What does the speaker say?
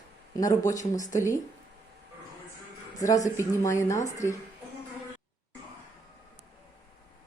На робочому столі. Зразу піднімає настрій.